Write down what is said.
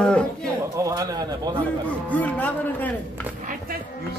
Ana, bolani. Gul, nag'ini qarang.